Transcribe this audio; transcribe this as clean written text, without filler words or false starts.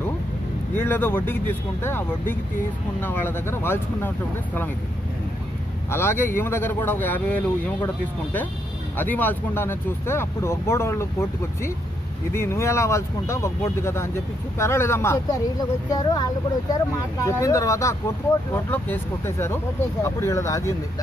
వీళ్ళేదో వడ్డీకి తీసుకుంటే ఆ వడ్డీకి తీసుకున్న వాళ్ళ దగ్గర వాల్చుకున్నటువంటి స్థలం ఇది. అలాగే ఈమె దగ్గర కూడా ఒక 50,000 ఈమె కూడా తీసుకుంటే అది వాల్చుకుంటానని చూస్తే అప్పుడు ఒక బోర్డు వాళ్ళు కోర్టుకు వచ్చి ఇది నువ్వు ఎలా వాల్చుకుంటావు, ఒక బోర్డు కదా అని చెప్పి చెప్పారా లేదమ్మా? చెప్పారు, వీళ్ళు వచ్చారు, వాళ్ళు కూడా వచ్చారు, మాట్లాడారు. చెప్పిన తర్వాత కోర్టులో కేసు కొట్టేశారు. అప్పుడు వీళ్ళది ఆగింది.